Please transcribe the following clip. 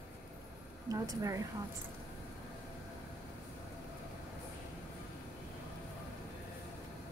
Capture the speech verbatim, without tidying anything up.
Not very hot.